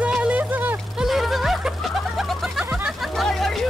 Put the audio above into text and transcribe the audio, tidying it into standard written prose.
Alisa! Alisa! Why are you